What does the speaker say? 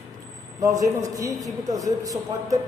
Nós vemos aqui que muitas vezes a pessoa pode ter